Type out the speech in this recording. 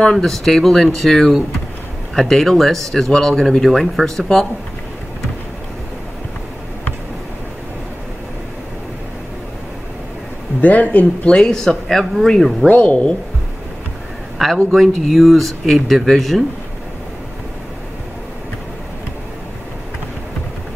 This table into a data list is what I'm going to be doing first of all. Then in place of every row, I will going to use a division.